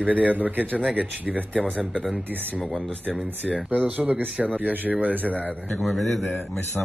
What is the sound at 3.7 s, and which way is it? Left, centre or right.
Speech, right.